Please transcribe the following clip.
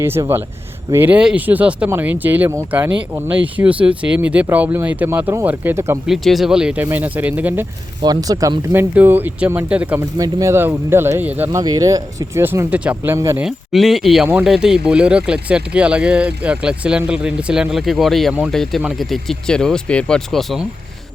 చేసి ఇవ్వాలి. వేరే ఇష్యూస్ వస్తే మనం ఏం చేయలేము, కానీ ఉన్న ఇష్యూస్ సేమ్ ఇదే ప్రాబ్లం అయితే మాత్రం వర్క్ అయితే కంప్లీట్ చేసి ఇవ్వాలి ఏ టైం అయినా సరే. ఎందుకంటే వన్స్ కమిట్మెంట్ ఇచ్చామంటే అది కమిట్మెంట్ మీద ఉండాలి. ఏదన్నా వేరే సిచ్యువేషన్ ఉంటే చెప్పలేము. కానీ మళ్ళీ ఈ అమౌంట్ అయితే ఈ బొలెరో క్లచ్ సెట్కి అలాగే క్లచ్ సిలిండర్లు 2 సిలిండర్లకి కూడా ఈ అమౌంట్ అయితే మనకి తెచ్చిచ్చారు స్పేర్ పార్ట్స్ కోసం.